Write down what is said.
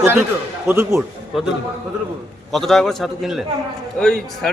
কোতুলপুর। কত টাকা করে ছাতু কিনলেন? ওই।